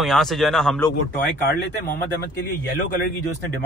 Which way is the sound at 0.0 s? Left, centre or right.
Centre.